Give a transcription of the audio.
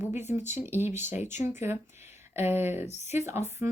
Bu bizim için iyi bir şey. Çünkü siz aslında